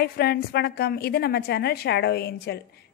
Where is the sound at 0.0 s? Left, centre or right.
Left.